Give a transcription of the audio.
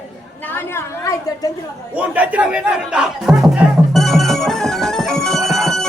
நானே 1000 டென்ஷன். உன் டென்ஷன் வீட்டுல இருந்தா.